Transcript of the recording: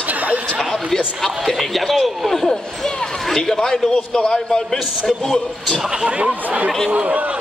Bald haben wir es abgehängt. Jawohl! Die Gemeinde ruft noch einmal Missgeburt. Missgeburt.